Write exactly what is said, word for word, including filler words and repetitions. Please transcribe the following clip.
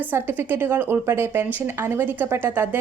സർട്ടിഫിക്കറ്റുകൾ ഉൾപ്പെടെ പെൻഷൻ അനുവദിക്കപ്പെട്ട തദ്ദേശ.